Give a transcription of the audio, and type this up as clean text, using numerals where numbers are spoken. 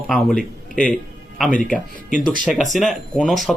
Awami League, America. কিন্তু শেখ হাসিনা কোনো।